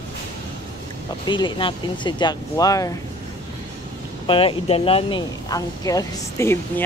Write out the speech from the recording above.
Papili natin si Jaguar para idala ni Uncle Steve niya.